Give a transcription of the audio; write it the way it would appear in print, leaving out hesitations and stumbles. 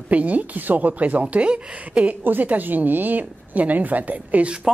Pays qui sont représentés et aux États-Unis, il y en a une vingtaine. Et je pense